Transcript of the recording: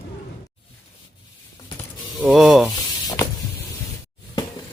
Oh.